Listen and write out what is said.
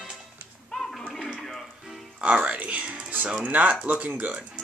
Alrighty, so not looking good.